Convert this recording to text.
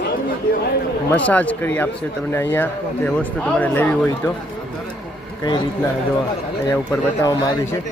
Massage કરી આપશે તમને અહીંયા, જે વસ્તુ તમારે લેવી હોય તો કઈ રીતના જો અહીંયા ઉપર બતાવવામાં આવી છે.